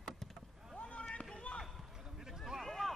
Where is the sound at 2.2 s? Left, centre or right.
Centre.